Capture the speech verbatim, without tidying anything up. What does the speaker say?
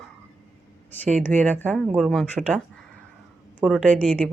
সেই ধুয়ে রাখা গরু মাংসটা পুরোটাই দিয়ে দিব।